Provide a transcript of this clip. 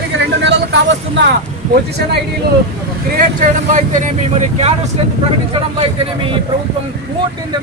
2 నెలలు కావస్తున్న position ఐడీలు create చేయడంలో అయితేనేమి, మరి క్యాడర్ స్ట్రెంత్ ప్రకటించడంలో అయితేనేమి ఈ ప్రభుత్వం పూర్తి.